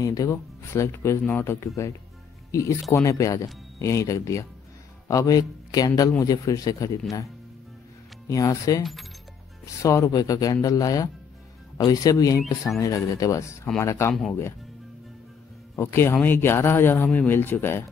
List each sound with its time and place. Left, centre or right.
0.0 s a man's voice: left
0.3 s a man's voice: left
8.3 s a man's voice: left
15.7 s a man's voice: left